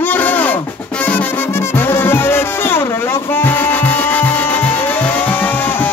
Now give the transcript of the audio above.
Burro, pero la de burro, loco.